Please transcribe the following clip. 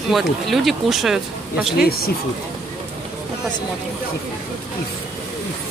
Вот, люди кушают. Пошли? Seafood. Ну, посмотрим. Seafood.